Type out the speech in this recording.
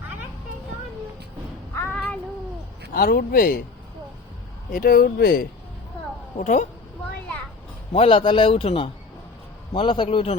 আর উঠবে, এটা উঠবে। ওঠো, ময়লা তাহলে উঠো না, ময়লা থাকলে উঠো না।